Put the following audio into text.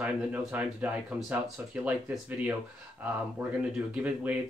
Time that No Time to Die comes out. So if you like this video, we're going to do a giveaway.